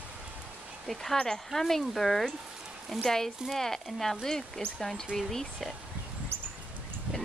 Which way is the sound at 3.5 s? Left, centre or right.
Centre.